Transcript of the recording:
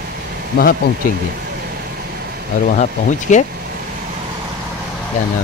वहाँ पहुँचेंगे और वहाँ पहुँच के क्या नाम।